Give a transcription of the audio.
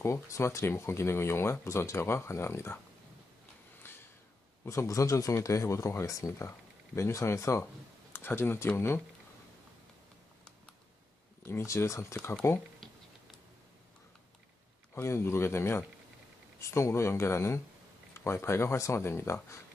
스마트 리모컨 기능을 이용한 무선 제어가 가능합니다. 우선 무선 전송에 대해 해보도록 하겠습니다. 메뉴상에서 사진을 띄운 후 이미지를 선택하고 확인을 누르게 되면 수동으로 연결하는 와이파이가 활성화됩니다.